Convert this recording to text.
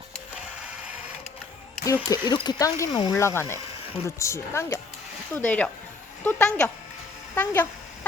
이렇게 당기면 올라가네. 그렇지. 당겨. 또 내려. 또 당겨. 당겨.